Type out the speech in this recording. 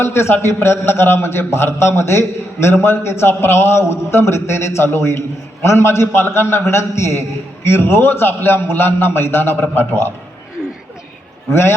निर्मलतेसाठी प्रयत्न करा, म्हणजे भारतामध्ये निर्मलतेचा प्रवाह उत्तम रीतीने चालू होईल. म्हणून माझी पालकांना विनंती आहे की रोज आपल्या मुलांना मैदानावर पाठवा. व्यायाम.